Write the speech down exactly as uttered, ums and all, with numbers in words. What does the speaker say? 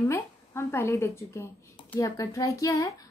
में हम पहले ही देख चुके हैं। ये आपका ट्रैकिया है।